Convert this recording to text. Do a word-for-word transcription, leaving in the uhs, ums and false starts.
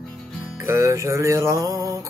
Que je l'ai rencontré.